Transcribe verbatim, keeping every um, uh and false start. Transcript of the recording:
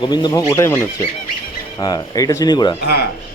গোবিন্দভোগ ওটাই মনে হচ্ছে। হ্যাঁ, এইটা চিনি গুঁড়া। হ্যাঁ।